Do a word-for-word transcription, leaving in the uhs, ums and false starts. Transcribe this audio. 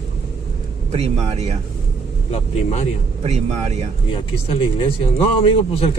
Primaria. La primaria. Primaria. Y aquí está la iglesia. No, amigo, pues el